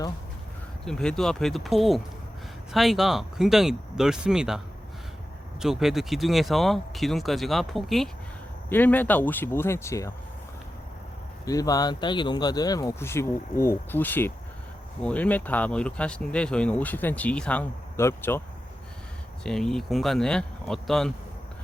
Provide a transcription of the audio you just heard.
지금 베드와 베드 폭 사이가 굉장히 넓습니다. 이쪽 베드 기둥에서 기둥까지가 폭이 1m 55cm예요. 일반 딸기 농가들 뭐 95, 90, 뭐 1m 뭐 이렇게 하시는데 저희는 50cm 이상 넓죠. 지금 이 공간을 어떤